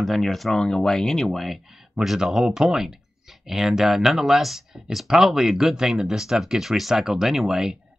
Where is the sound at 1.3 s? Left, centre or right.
Centre.